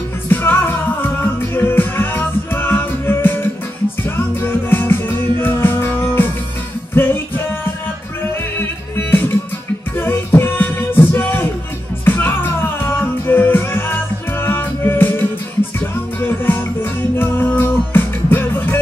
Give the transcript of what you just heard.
Stronger and stronger, stronger than they know. They cannot break me, they cannot shake me. Stronger and stronger, stronger than they know. Well, the